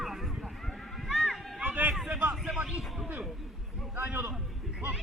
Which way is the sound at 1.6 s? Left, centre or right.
Right.